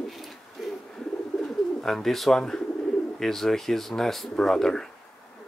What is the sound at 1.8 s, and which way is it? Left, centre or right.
Speech, centre.